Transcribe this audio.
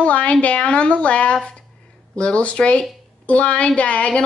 Line down on the left, little straight line diagonal.